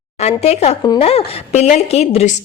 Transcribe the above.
అంతేకాకుండా పిల్లలకి దృష్టి.